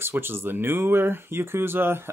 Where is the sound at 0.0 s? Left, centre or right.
Right.